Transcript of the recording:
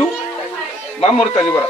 Mamadou Tandjigora.